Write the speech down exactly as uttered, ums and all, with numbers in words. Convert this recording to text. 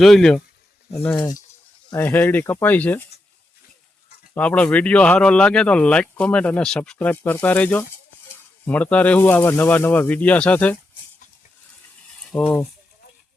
જોઈ લ્યો. અને અહીં હેરડી કપાઈ છે. તો આપણો વિડીયો સારો લાગે તો લાઈક, કોમેન્ટ અને સબસ્ક્રાઈબ કરતા રહેજો. મળતા રહેવું આવા નવા નવા વિડીયા સાથે. તો.